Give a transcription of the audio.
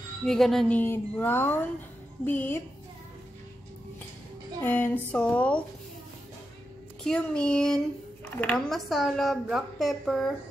We're gonna need ground beef and salt, cumin, garam masala, black pepper.